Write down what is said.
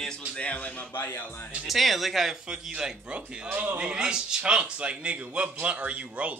Supposed to have like my body outline. Saying, look how the fuck you like broke it. Like, nigga, these chunks. Like, nigga, what blunt are you rolling?